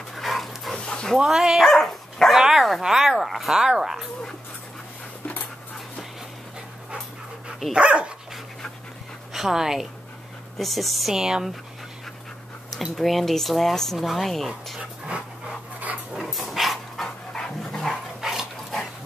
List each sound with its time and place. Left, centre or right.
0.1 s dog: centre
0.7 s dog: centre
1.1 s speech: centre
1.7 s dog: centre
2.3 s dog: centre
2.8 s speech: centre
7.7 s speech: centre
9.3 s speech: centre
12.9 s speech: centre
14.8 s dog: centre
16.2 s dog: centre
18.2 s dog: centre